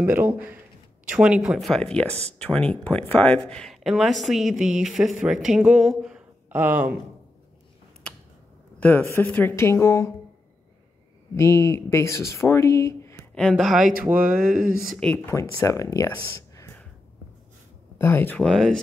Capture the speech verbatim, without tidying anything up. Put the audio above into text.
Middle, twenty point five, yes, twenty point five. And lastly, the fifth rectangle, um, the fifth rectangle, the base was forty, and the height was eight point seven, yes. The height was